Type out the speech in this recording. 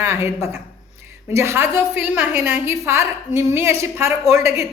आहेत बघा. म्हणजे हा जो फिल्म आहे ना, ही फार निम्मी अशी फार ओल्ड घेतली.